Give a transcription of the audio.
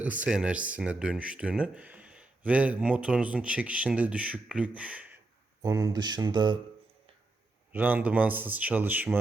Isı enerjisine dönüştüğünü ve motorunuzun çekişinde düşüklük, onun dışında randımansız çalışma.